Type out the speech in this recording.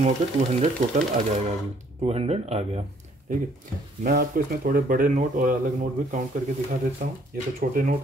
पे 200 टोटल आ जाएगा। अभी 200 आ गया, ठीक है। मैं आपको इसमें थोड़े बड़े नोट और अलग नोट भी काउंट करके दिखा देता हूँ। ये तो छोटे नोट।